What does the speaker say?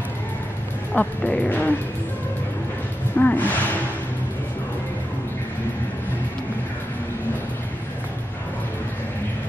Up there. Nice.